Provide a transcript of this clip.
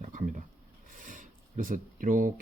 약합니다. 그래서 이렇게.